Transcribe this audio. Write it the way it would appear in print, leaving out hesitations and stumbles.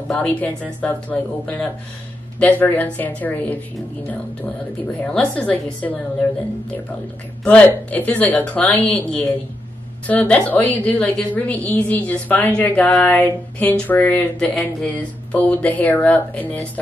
Bobby pins and stuff to like open it up. That's very unsanitary if you know, doing other people's hair. Unless it's like your sibling or whatever, then they probably don't care. But if it's like a client, yeah. So that's all you do. Like, it's really easy. Just find your guide, pinch where the end is, fold the hair up, and then start.